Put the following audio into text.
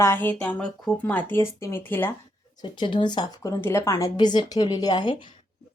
आहे, त्यामुळे खूप माती असते मेथीला. स्वच्छ धुवून साफ करून तिला पाण्यात भिजत ठेवलेली आहे.